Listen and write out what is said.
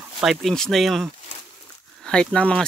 5 inch na yung height ng mga